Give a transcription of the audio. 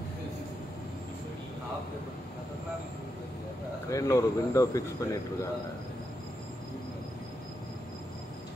க்ரேனில் ஒரு window fix பண்ணிகிட்ருக்காங்க.